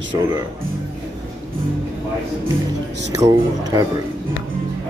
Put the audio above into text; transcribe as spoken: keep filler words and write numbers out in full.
Soda. Skull Tavern.